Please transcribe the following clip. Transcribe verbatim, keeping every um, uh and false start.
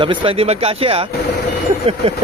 Tapos pa hindi magkasya ah.